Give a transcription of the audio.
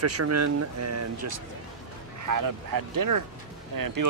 Fishermen and just had dinner, and people.